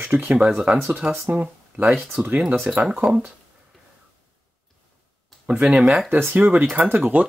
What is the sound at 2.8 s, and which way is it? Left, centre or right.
Speech, centre.